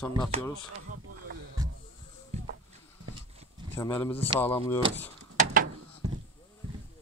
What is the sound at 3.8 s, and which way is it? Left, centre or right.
Speech, centre.